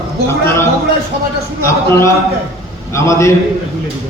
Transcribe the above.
আপনারা আমাদের।